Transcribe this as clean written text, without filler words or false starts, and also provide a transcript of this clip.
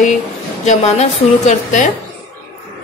जमाना शुरू करते हैं।